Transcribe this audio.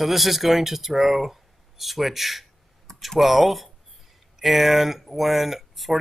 So this is going to throw switch 12, and when